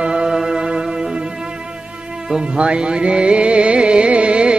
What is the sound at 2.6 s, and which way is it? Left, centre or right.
Music, right.